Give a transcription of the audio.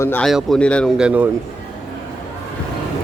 Ayaw po nila nung ganun.